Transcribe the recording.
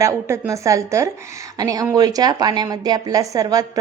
उठत नसाल तर. आणि आंघोळीच्या पाण्यामध्ये आपल्याला सर्वात.